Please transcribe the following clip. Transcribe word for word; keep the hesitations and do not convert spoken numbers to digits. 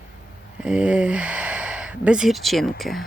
Е, без гірчинки.